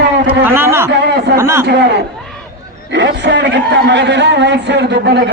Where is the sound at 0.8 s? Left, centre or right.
Right.